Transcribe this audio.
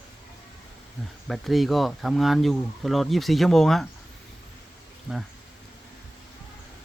แบตเตอรี่ก็ทำงานอยู่ตลอด 24 ชั่วโมงฮะ นะ